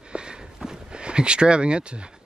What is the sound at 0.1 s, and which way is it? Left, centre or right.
Walk, right.